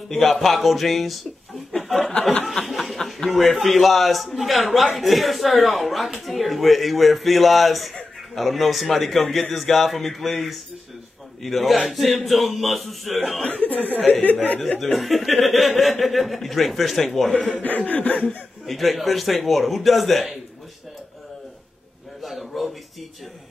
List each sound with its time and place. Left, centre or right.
0.1 s speech: centre
2.4 s a sound: centre
3.3 s speech: centre
13.5 s speech: left
14.8 s a man's voice: centre
17.6 s chuckle: left
18.7 s speech: centre
22.2 s a sound: centre